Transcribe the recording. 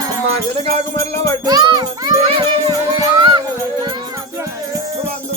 అమ్మా ఎనకాకు మరల పట్టే.